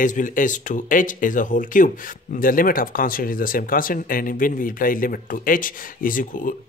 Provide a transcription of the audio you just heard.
as well as to h as a whole cube. The limit of constant is the same constant, and when we apply limit to h is equal